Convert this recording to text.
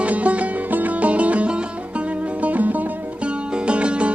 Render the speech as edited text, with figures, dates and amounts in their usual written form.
(no speech)